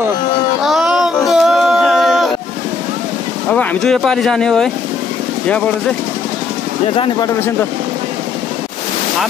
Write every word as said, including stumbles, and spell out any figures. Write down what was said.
अब हामी चाहिँ यो पालि जाने हो है, यहाँबाट चाहिँ यहाँ जाने बाटो रहेछ नि त।